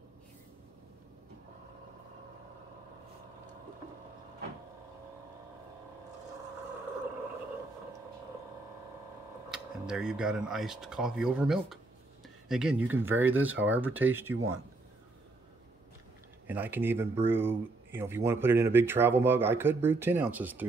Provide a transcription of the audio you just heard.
And there you've got an iced coffee over milk. Again, you can vary this however taste you want. And I can even brew, if you want to put it in a big travel mug, I could brew 10 ounces through.